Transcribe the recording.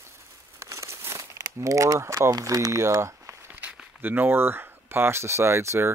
More of the Knorr pasta sides there.